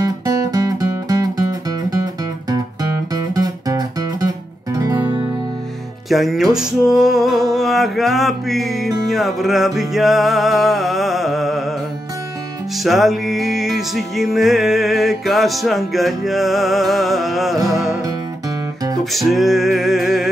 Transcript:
Κι αν νιώσω αγάπη μια βραδιά σ' άλλης γυναίκας αγκαλιά, το ψέμα.